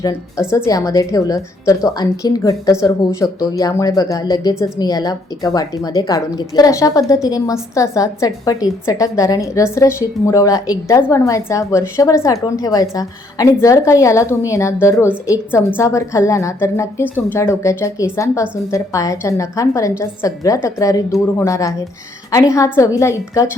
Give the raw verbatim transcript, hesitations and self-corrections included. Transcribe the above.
असंच यामध्ये ठेवलं तर तो आणखीन घट्टसर होऊ शकतो. यामुळे बघा, लगेचच मी याला एका वाटीमध्ये काढून घेतले. तर अशा पद्धतीने मस्त असा चटपटीत, चटकदार आणि रसरशीत मुरवळा एकदाच बनवायचा, वर्षभर साठवून ठेवायचा आणि जर काही याला तुम्ही ना दररोज एक चमचाभर खाल्ला ना, तर नक्कीच तुमच्या डोक्याच्या केसांपासून तर पायाच्या नखांपर्यंतच्या सगळ्या तक्रारी दूर होणार आहेत आणि हा चवीला इतका छान.